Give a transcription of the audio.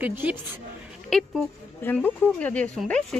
Gyps et Peau. J'aime beaucoup, regardez, elles sont belles ces